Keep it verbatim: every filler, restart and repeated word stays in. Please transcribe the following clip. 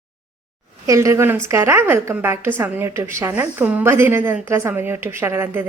ಎಲ್ರಿಗೂ ನಮಸ್ಕಾರ. Welcome back to Saman YouTube channel. ತುಂಬ ದಿನದ ನಂತರ summon YouTube channel ಅಂತ.